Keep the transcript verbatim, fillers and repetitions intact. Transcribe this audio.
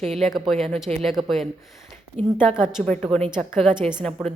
చేయలేకపోయాను చేయలేకపోయాను. ఇంత ఖర్చు పెట్టుకొని చక్కగా చేసినప్పుడు.